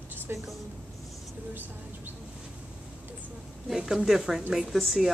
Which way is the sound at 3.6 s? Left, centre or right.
Centre.